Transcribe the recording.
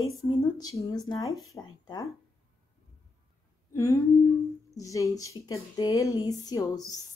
Minutinhos na airfry, tá? Gente, fica delicioso.